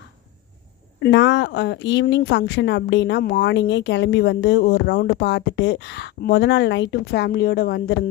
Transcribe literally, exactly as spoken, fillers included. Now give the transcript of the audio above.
நான் evening function அப்படின்னா மார்னிங்கே கிளம்பி வந்து ஒரு ரவுண்டு பார்த்துட்டு மொதல் நாள் நைட்டும் ஃபேமிலியோடு வந்திருந்தேன்.